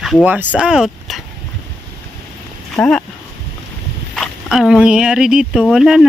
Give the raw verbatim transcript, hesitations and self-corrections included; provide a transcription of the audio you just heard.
Wash out. Ta. Ano mangyayari dito? Wala na.